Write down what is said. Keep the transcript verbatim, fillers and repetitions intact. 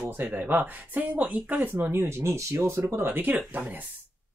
製剤は生後いっかげつの乳児に使用することができる。ダメです。